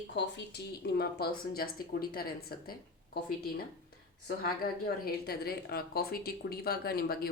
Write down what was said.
Coffee, tea ನಿಮ್ಮ person ಜಾಸ್ತಿ ಕುಡಿತಾರೆ ಅನಿಸುತ್ತೆ ಕಾಫಿ ಟೀನ. ಸೊ ಹಾಗಾಗಿ ಅವ್ರು ಹೇಳ್ತಾ ಇದ್ರೆ, ಕಾಫಿ ಟೀ ಕುಡಿಯುವಾಗ ನಿಮ್ಮ ಬಗ್ಗೆ.